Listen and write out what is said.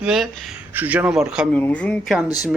Ve şu canavar kamyonumuzun kendisi.